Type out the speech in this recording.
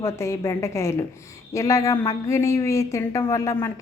పోతాయి బెండకాయలు. ఇలాగ మగ్గనివి తినటం వల్ల మనకి.